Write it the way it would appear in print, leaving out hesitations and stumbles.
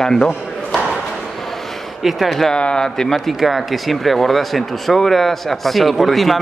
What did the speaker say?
Esta es la temática que siempre abordás en tus obras, has pasado por distintos.